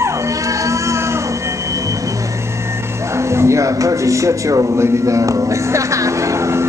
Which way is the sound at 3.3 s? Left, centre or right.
Right.